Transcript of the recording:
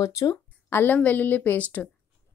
అల్లం వెల్లుల్లి పేస్ట్.